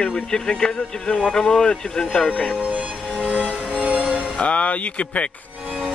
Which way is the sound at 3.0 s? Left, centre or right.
Left.